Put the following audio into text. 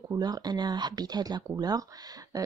Couleurs، أنا حبيت هاد la couleur.